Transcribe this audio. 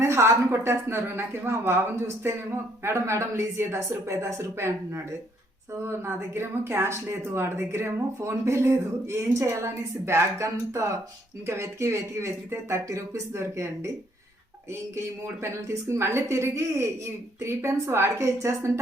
Horn కొట్టేస్తున్నారు. నాకేమో ఆ బాబుని చూస్తేనేమో మేడం మేడం లీజియే 10 రూపాయ 10 రూపాయ అంటున్నాడు. సో నా దగ్గరేమో క్యాష్ లేదు, వాడి దగ్గరేమో ఫోన్పే లేదు. ఏం చేయాలనేసి బ్యాగ్ అంతా ఇంకా వెతికి వెతికి వెతికితే 30 రూపీస్ దొరికాయండి. ఇంక ఈ 3 పెన్నులు తీసుకుని మళ్ళీ తిరిగి ఈ 3 పెన్స్ వాడికే ఇచ్చేస్తుంటే.